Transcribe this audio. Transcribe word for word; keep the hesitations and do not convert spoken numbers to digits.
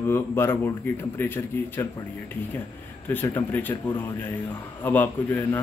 बारह वोल्ट की टेम्परेचर की चल पड़ी है, ठीक है। तो इससे टेम्परेचर पूरा हो जाएगा। अब आपको जो है ना।